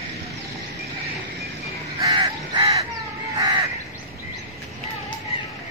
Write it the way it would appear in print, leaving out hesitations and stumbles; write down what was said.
(no speech)